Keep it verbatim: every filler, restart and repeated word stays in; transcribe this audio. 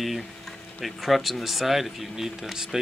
A crutch on the side if you need the space.